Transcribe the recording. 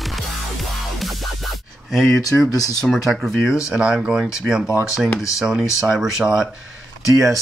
Hey YouTube, this is Swimmer Tech Reviews, and I'm going to be unboxing the Sony Cybershot DS.